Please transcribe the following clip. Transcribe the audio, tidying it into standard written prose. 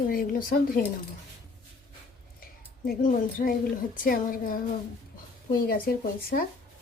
এবার এগুলো সব ধুয়ে নেব। দেখুন বন্ধুরা, এগুলো হচ্ছে আমার পুঁই গাছের পুঁই শাক।